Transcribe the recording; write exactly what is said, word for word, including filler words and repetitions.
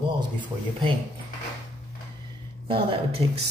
Walls before you paint. Well, that would take